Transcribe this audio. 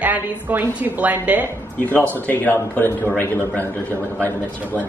Andy's going to blend it. You could also take it out and put it into a regular blender if you have like a Vitamix or a blender.